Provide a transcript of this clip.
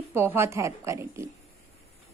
बहुत हेल्प करेगी।